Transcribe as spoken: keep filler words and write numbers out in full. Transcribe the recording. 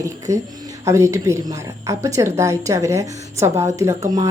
അവരായിട്ട് പെരുമാറുക. അപ്പോൾ ചെറുതായിട്ട് അവരെ സ്വഭാവത്തിലൊക്കെ.